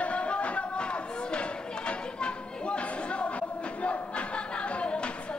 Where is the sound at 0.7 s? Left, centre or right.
Left.